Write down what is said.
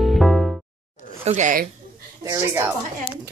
Okay, there we go.